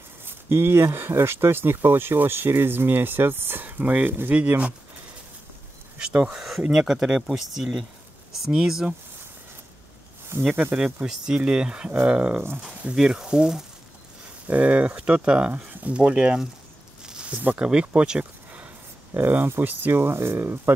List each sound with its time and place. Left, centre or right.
0.2 s speech: right
6.2 s speech: centre
10.5 s speech: right
11.1 s speech: centre
12.9 s speech: centre
14.5 s speech: right
17.0 s a sound: centre
17.3 s speech: right
17.6 s speech: centre
19.1 s speech: right